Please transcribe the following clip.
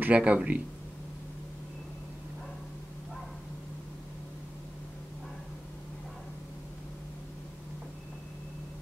Recovery.